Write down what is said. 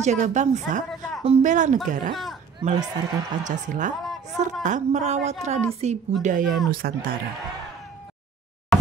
Menjaga bangsa, membela negara, melestarikan Pancasila, serta merawat tradisi budaya Nusantara.